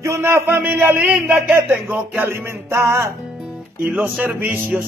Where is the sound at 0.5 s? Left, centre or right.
Right.